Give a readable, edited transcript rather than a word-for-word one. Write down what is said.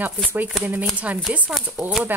Up this week, but in the meantime, this one's all about